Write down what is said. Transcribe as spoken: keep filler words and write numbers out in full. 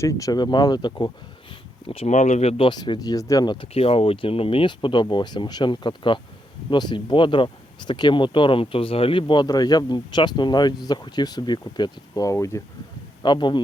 Чи ви мали таку, чи мали ви досвід їзди на такій Audi? Ну, мені сподобалося. Машинка така досить бодра. З таким мотором то взагалі бодра. Я б, чесно, навіть захотів собі купити таку Audi. Або.